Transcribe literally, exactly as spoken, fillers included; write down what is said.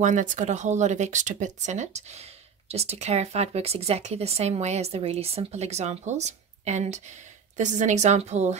One that's got a whole lot of extra bits in it. Just to clarify, it works exactly the same way as the really simple examples. And this is an example.